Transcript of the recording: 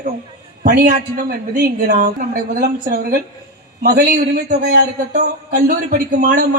பணியாற்றினோம் என்பது இங்கு நான் நம்முடைய முதலமைச்சர் அவர்கள் மகளிர் உரிமை தொகையா இருக்கட்டும், கல்லூரி படிக்கும் மாணவ.